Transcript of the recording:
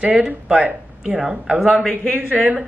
But you know, I was on vacation.